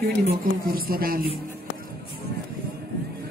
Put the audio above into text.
Jaunimo konkurso dalį.